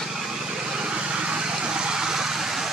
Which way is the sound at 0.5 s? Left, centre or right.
Centre.